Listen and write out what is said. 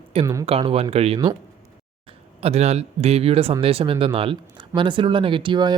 എന്നും കാണുവാൻ കഴിയുന്നു. അതിനാൽ ദേവിയുടെ സന്ദേശം എന്തെന്നാൽ മനസ്സിലുള്ള നെഗറ്റീവായ